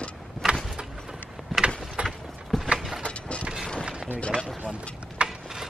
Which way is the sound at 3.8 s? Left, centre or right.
Centre.